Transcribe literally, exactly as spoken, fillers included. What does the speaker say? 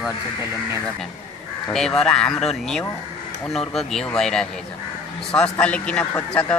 गर्छ त्यसले नेवा। त्यही भएर हाम्रो न्यु उनीहरूको घिउ भइराखेको छ। संस्थाले किन खोज्छ त?